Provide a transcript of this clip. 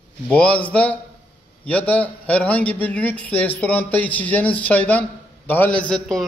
Boğaz'da ya da herhangi bir lüks restoranda içeceğiniz çaydan daha lezzetli olur.